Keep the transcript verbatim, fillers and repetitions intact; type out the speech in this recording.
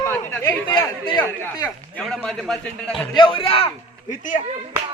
ए, इथे या, इथे या, इथे या. एवढा मध्ये मध्ये सेंटर टाकायचं. ये उर्या, इथे या.